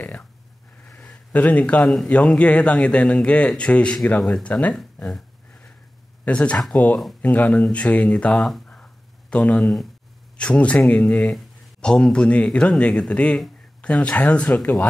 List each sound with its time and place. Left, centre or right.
0.9 s a sound: centre
2.0 s a man's voice: centre
6.2 s a man's voice: centre
8.4 s speech: centre
8.6 s a sound: centre
10.3 s speech: centre
11.1 s a man's voice: centre